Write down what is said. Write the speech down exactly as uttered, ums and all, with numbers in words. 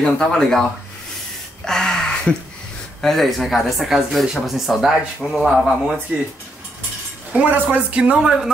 Já não tava legal. Ah, mas é isso, né, cara? Essa casa aqui vai deixar bastante saudade. Vamos lá lavar a mão antes que... Uma das coisas que não vai...